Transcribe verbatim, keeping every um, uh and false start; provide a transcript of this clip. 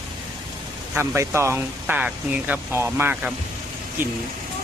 ทำใบตองตากนี่ครับหอมมากครับ กลิ่น